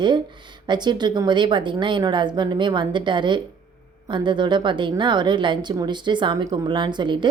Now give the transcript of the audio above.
வச்சிட்டு இருக்கும்போதே பார்த்திங்கன்னா என்னோடய ஹஸ்பண்டுமே வந்துட்டார். வந்ததோடு பார்த்திங்கன்னா அவர் லஞ்சு முடிச்சுட்டு சாமி கும்பிடலான்னு சொல்லிட்டு.